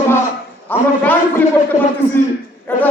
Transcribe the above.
আমরা প্রাণ খুলে করতে পারতেছি। এটা।